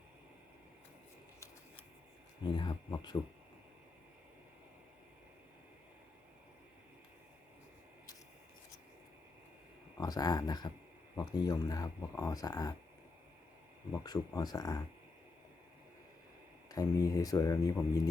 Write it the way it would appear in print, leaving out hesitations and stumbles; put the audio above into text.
นี่นะครับบล็อกชุบ อสะอาดนะครับบล็อกนิยมนะครับบล็อกอสะอาด บล็อกชุบอสะอาด ใครมีสวยๆแบบนี้ผมยินดี